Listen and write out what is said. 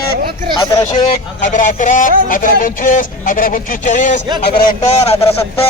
1101, 11 11, 11 25, 11 25 40, 11 51, 11 70.